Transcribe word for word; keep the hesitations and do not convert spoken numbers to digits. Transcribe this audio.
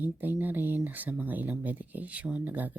Hintay na rin sa mga ilang medication na gagawin.